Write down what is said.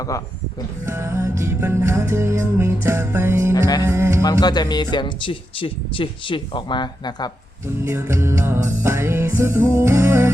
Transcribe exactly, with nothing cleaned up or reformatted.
แล้วก็ขึ้น กี่ปัญหาเธอยังไม่จากไปไหน เห็นไหมมันก็จะมีเสียงชิชิชิชิออกมานะครับ คนเดียวตลอดไปสุดหัว